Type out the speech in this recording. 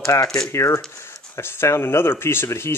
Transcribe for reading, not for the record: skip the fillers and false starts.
Packet here, I found another piece of adhesive.